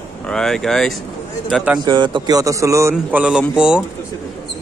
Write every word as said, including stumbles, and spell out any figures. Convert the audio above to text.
Alright guys, datang ke Tokyo Auto Saloon Kuala Lumpur.